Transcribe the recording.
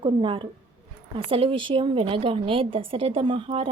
అసలు విషయం వినగానే దశరథ.